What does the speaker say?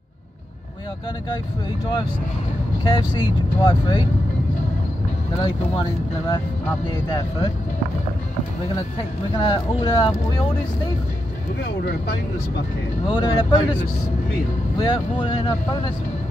We are going to go through KFC drive-through, the local one in Plymouth, up near Deptford. We're gonna order, what we ordered, Steve? We're gonna order a boneless bucket. We're ordering a boneless meal. We are ordering a boneless.